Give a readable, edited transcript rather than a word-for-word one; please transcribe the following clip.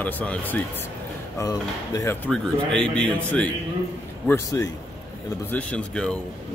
Assigned seats. They have three groups, A, B, and C. We're C, and the positions go.